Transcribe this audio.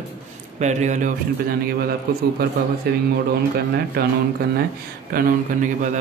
Battery वाले option पर जाने के बाद आपको super power saving mode on करना है, टर्न ऑन करना है। टर्न ऑन करने के बाद।